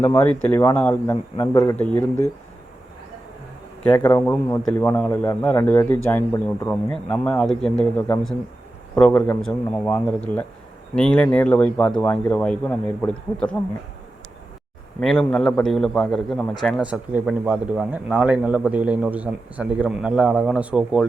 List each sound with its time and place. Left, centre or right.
0.0 s a man's voice: centre
3.8 s a man's voice: centre
15.0 s a man's voice: centre